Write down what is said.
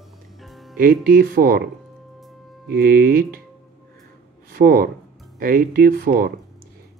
84, 8 4, 84.